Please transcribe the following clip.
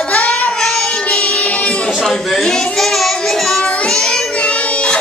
Sunshine Band.